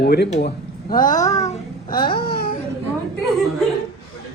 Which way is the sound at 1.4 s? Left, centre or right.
Left.